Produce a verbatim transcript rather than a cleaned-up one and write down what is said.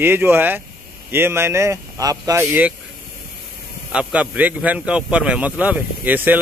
ये जो है ये मैंने आपका एक आपका ब्रेक वैन का ऊपर में, मतलब एस एल।